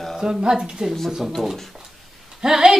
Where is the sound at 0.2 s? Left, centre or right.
Right.